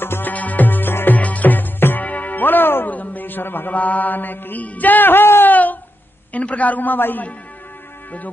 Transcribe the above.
बोलो गुरु जम्भेश्वर भगवान की जय हो। इन प्रकार उमाबाई। जो।